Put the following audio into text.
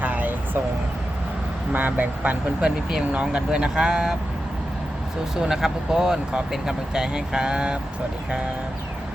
ถ่ายส่ง มาแบ่งปันเพื่อนๆพี่ๆน้องๆกันด้วยนะครับ สู้ๆนะครับทุกคนขอเป็นกำลังใจให้ครับ สวัสดีครับ